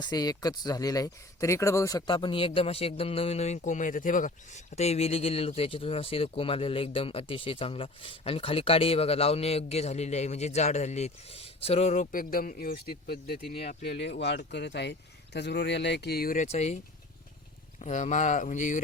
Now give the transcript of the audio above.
असे एकच झालेलं आहे. तर इकडे बघू शकता आपण, ही एकदम अशी एकदम नवीन नवीन कोंब येतात. हे बघा, आता हे वेली गेलेलं होतं, याच्यातून असे इथं कोंब आलेलं आहे एकदम अतिशय चांगला. आणि खाली काडी आहे बघा, लावण्यायोग्य झालेली आहे, म्हणजे जाड झालेली आहे. सर्व रोप एकदम व्यवस्थित पद्धतीने आपल्याला वाढ करत आहे. त्याचबरोबर याला एक युरियाचाही म्हणजे युरिया.